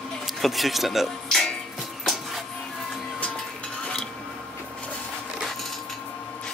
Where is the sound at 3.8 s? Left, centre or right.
Centre.